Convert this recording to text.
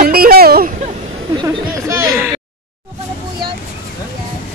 Hindi ho. Ano po yan?